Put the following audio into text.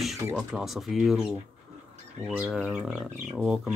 واكل عصافير وهو كان.